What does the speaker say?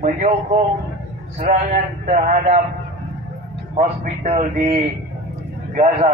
Menyokong serangan terhadap hospital di Gaza.